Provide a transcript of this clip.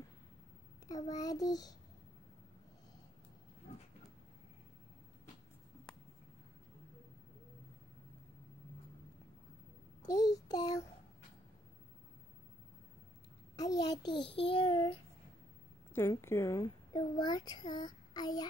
Already. There you go. I got it here. Thank you. The water. I